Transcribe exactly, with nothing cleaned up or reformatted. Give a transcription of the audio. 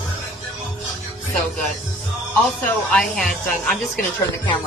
So good. Also, I had done, I'm just gonna turn the camera.